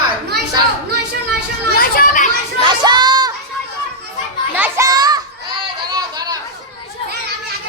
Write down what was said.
900, 900, 900, 900, 900, 900। এই, দাঁড়াও, দাঁড়াও।